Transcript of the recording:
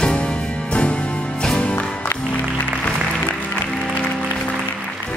(no speech)